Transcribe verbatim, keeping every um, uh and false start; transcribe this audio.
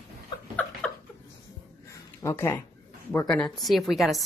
Okay, we're gonna see if we got a